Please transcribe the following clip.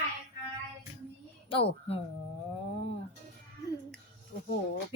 โอ้โห โอ้โห